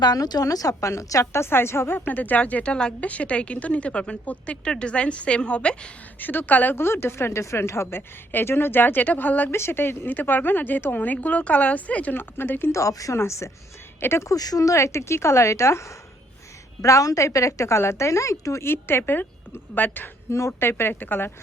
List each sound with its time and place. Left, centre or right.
0.2 s a woman's voice: left
2.0 s a woman's voice: left
6.1 s a woman's voice: left
6.7 s a woman's voice: left
9.5 s speech: left
10.1 s a woman's voice: left
12.1 s a woman's voice: left
12.7 s speech: left
13.1 s speech: left
14.3 s a woman's voice: left
16.8 s a woman's voice: left
18.7 s a woman's voice: left
20.3 s a woman's voice: left